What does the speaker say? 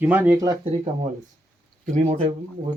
किमान 1 लाख तरी कमवालच तुम्ही. मोठे.